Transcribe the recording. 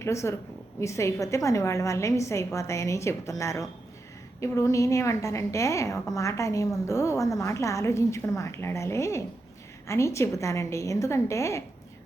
ఇంట్లో సరుకు మిస్ అయిపోతే పని వాళ్ళ వల్లే మిస్ అయిపోతాయని చెబుతున్నారు. ఇప్పుడు నేనేమంటానంటే, ఒక మాట అనే ముందు 100 మాటలు ఆలోచించుకుని మాట్లాడాలి అని చెబుతానండి. ఎందుకంటే